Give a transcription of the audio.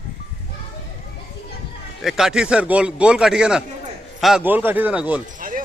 एक काठी सर, गोल गोल काठी आहे ना? हा, गोल काठी दे ना, गोल.